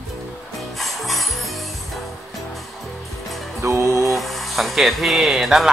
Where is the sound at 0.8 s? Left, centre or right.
Centre.